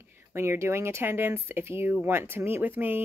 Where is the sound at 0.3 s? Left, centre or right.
Right.